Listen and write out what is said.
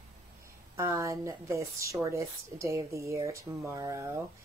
On this shortest day of the year tomorrow.